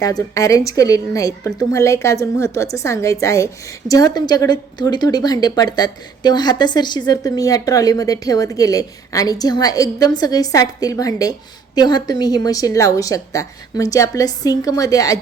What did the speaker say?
अजून अरेंज केलेली नाहीत. पण तुम्हाला एक अजून महत्त्वाचं सांगायचं आहे, जेव्हा तुमच्याकडे थोडी थोडी भांडे पडतात तेव्हा हातासरशी जर तुम्ही ह्या ट्रॉलीमध्ये ठेवत गेले आणि जेव्हा एकदम सगळे साठतील भांडे तेव्हा तुम्ही ही मशीन लावू शकता. म्हणजे आपलं सिंकमध्ये.